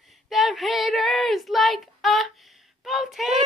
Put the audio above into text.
Them haters like a potato.